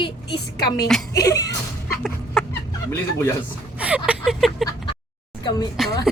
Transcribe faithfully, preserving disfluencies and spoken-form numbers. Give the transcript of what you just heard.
Is kami. Bili sibuyas. Kami.